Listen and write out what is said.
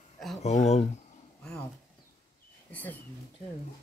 Oh. Polo. Wow. This is new too.